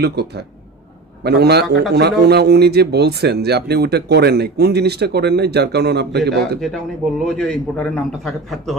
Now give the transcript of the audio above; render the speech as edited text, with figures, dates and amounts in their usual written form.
কোথায়? মানে উনি যে বলছেন যে আপনি ওইটা করেন নাই, কোন জিনিসটা করেন নাই যার কারণে আপনাকে বলতে, যেটা উনি বললো যে ইম্পোর্টারের নামটা থাকতে।